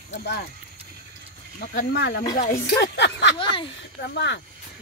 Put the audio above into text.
Sabar. Makan malam, guys. Why? Sabar.